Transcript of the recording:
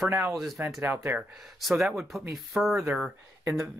For now, we'll just vent it out there. So that would put me further in the